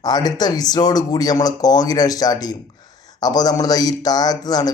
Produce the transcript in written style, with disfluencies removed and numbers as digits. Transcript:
അടുത്ത വിസിലോട് കൂടി നമ്മൾ കോൺക്രീറ്റ് സ്റ്റാർട്ട് ചെയ്യും. അപ്പോൾ നമ്മളിതാ ഈ താഴത്തുനിന്നാണ്.